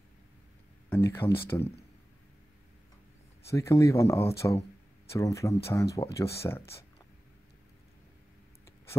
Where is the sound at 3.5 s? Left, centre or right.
Centre.